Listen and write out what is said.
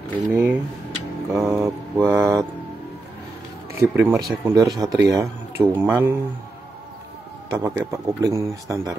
Ini buat gigi primer sekunder Satria, cuman kita pakai pak kopling standar.